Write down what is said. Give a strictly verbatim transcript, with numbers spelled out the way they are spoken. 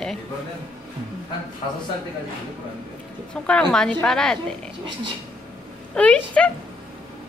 이거는 한 다섯 살 때까지 계속 그러는데. 손가락 많이 빨아야 돼. 으이짜.